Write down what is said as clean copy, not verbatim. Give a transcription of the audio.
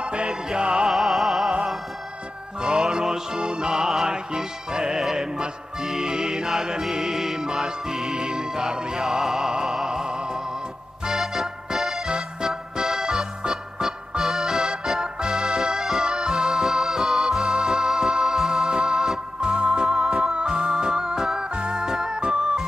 Παιδιά. Χρόνο σου να έχεις θέμας, την αγνή μας την καρδιά.